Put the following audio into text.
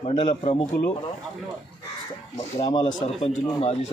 మండల ప్రముఖులు, గ్రామాల సర్పంచులు, మాజీ.